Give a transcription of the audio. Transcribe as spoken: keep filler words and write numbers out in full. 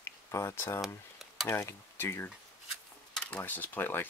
But, um, yeah, you can do your license plate like